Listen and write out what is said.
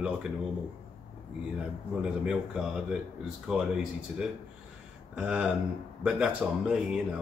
Like a normal, you know, run-of-the-mill car, that was quite easy to do. But that's on me, you know.